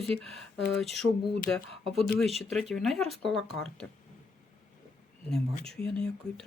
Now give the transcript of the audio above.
Чи що буде, а подивись, чи третя війна, я розклала карти. Не бачу я ніякої.